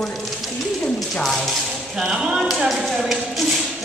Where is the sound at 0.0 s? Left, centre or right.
Centre.